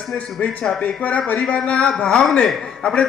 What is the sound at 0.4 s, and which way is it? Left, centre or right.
Speech, left.